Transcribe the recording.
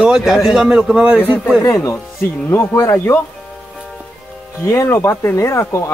Oiga, dígame lo que me va a decir, pues. Terreno, si no fuera yo, ¿quién lo va a tener?